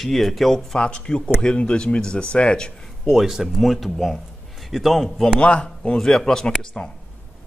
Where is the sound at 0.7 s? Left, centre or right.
Centre.